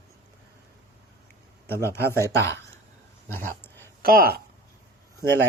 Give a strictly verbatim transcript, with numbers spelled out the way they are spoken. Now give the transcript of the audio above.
สำหรับพระสายป่า นะครับ ก็ หลาย